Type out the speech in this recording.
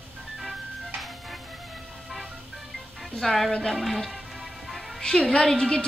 Sorry, I read that in my head. Shoot, how did you get to